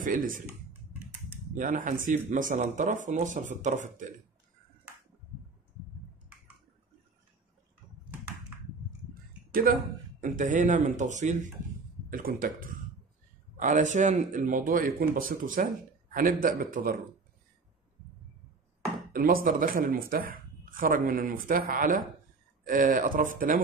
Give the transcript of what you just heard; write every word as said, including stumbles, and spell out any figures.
في إل ثلاثة. يعني هنسيب مثلا طرف ونوصل في الطرف الثالث. كده انتهينا من توصيل ال contactor. علشان الموضوع يكون بسيط وسهل هنبدأ بالتدرج. المصدر دخل المفتاح، خرج من المفتاح على أطراف التلامس.